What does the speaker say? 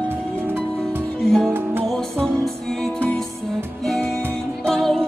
若我心是鐵石，然後。